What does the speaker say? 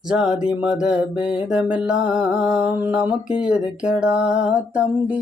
ஜாதி மத பேதமெல்லாம் நமக்கு எதுக்கடா தம்பி.